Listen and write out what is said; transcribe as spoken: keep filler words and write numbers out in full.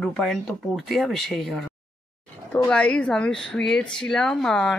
রূপায়ণ তো পড়তে হবে সেই কারণে। তো গাইজ আমি শুয়েছিলাম আর।